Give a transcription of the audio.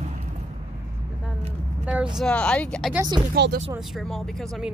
And then there's, I guess you could call this one a strip mall because, I mean,